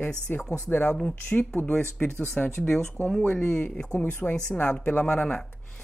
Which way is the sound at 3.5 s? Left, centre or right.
Centre.